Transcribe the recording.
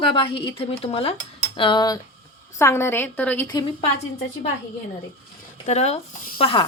बाही इथे मी तुम्हाला सांगणार आहे. तर इथे मी 5 इंचाची बाही घेणार आहे. तर पहा.